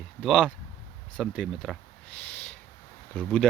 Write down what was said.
2 сантиметра. Кажу, буде.